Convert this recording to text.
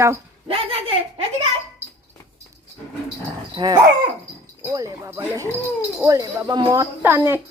যাও। হ্যাঁ, ওলে বাবা লে, ওলে বাবা, মস্তান।